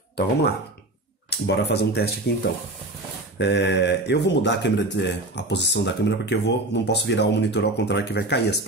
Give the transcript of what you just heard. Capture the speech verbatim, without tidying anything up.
Então vamos lá. Bora fazer um teste aqui então. É, eu vou mudar a câmera, a posição da câmera, porque eu vou, não posso virar o monitor ao contrário que vai cair as